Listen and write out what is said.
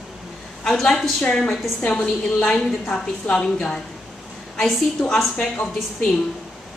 I would like to share my testimony in line with the topic, Loving God. I see two aspects of this theme.